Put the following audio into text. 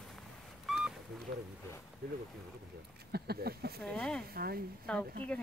왜? 아니. 나 웃기게.